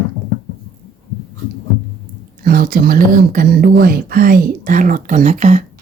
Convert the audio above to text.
เราจะมาเริ่มกันด้วยไพ่ทารอตก่อนนะคะ